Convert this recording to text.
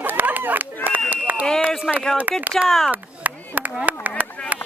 There's my girl. Good job.